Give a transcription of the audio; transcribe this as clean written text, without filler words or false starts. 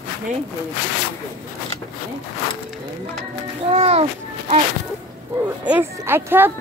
Okay, very good. Yes, I kept.